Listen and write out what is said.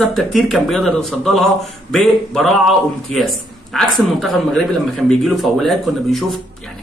ثابتة كتير كان بيقدر يتصدى لها ببراعه وامتياز. عكس المنتخب المغربي لما كان بيجي له فاولات كنا بنشوف يعني.